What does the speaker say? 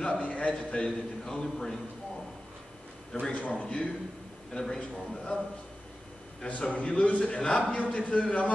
Not be agitated. It can only bring harm. It brings harm to you, and it brings harm to others. And so when you lose it, and I'm guilty too, I'm